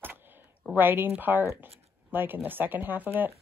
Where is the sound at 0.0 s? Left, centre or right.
Right.